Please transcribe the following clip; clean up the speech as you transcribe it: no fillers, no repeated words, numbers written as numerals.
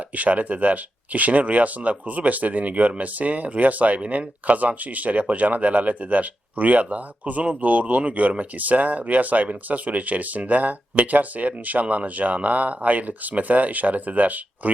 işaret eder. Kişinin rüyasında kuzu beslediğini görmesi rüya sahibinin kazançlı işler yapacağına delalet eder. Rüyada kuzunun doğurduğunu görmek ise rüya sahibinin kısa süre içerisinde bekar eğer nişanlanacağına, hayırlı kısmete işaret eder.